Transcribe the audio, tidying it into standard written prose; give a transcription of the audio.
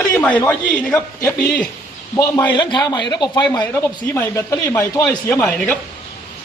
ตเตอรี่ใหม่120นะครับ FB เบาะใหม่หลังคาใหม่ระบบไฟใหม่ระบบสีใหม่แบตเตอรี่ใหม่ท่อไอเสียใหม่นะครับ